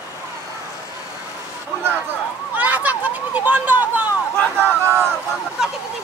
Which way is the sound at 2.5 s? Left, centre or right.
Right.